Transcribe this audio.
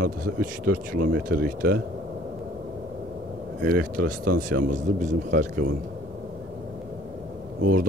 Hardasa 3-4 kilometrlikdə elektrostansiyamızdır bizim Xarkovun. Orada.